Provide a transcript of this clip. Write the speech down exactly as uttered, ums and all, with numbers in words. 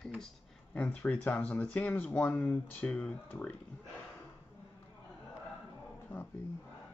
Paste. And three times on the teams. One, two, three. Copy.